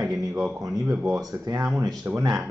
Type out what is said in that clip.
اگه نگاه کنی، به واسطه همون اشتباه نحوه.